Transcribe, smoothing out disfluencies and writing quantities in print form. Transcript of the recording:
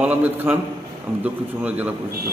আহমেদ খান, আমি দক্ষিণ 24 জেলা পরিষদের।